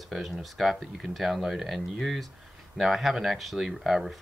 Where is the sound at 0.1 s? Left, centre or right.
Centre.